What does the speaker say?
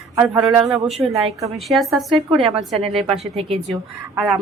আর ভালো লাগলে অবশ্যই like, comment, share, subscribe করে আমার চ্যানেলের পাশে থেকে যেও। আর।